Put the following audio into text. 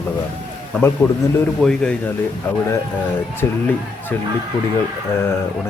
ഉള്ളതാണ്. നമ്മൾ കൊടുങ്ങല്ലൂർ പോയി കഴിഞ്ഞാൽ അവിടെ ചെള്ളിപ്പൊടികൾ.